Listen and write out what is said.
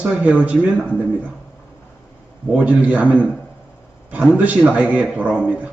헤어지면 안 됩니다. 모질게 하면 반드시 나에게 돌아옵니다.